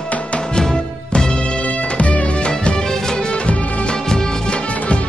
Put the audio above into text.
(no speech)